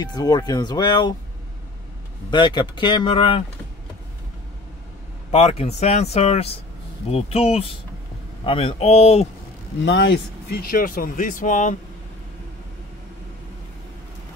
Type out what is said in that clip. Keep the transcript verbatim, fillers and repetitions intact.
It's working as well. Backup camera, parking sensors, Bluetooth. I mean, all nice features on this one.